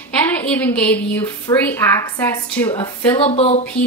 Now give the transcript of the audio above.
And I even gave you free access to a fillable